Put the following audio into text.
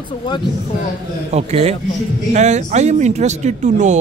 Also working for. Okay. I am interested to know.